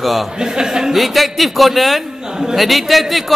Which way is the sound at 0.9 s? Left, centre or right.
Centre.